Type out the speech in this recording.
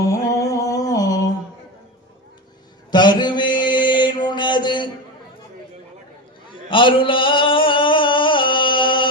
தருவேன் உனது அருளா.